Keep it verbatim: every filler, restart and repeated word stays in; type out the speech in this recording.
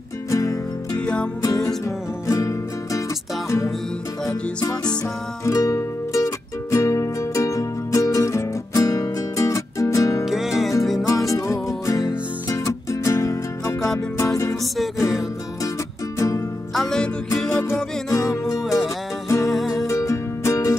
Te amo mesmo, está ruim pra disfarçar. Que entre nós dois não cabe mais nenhum segredo, além do que já combinamos, é.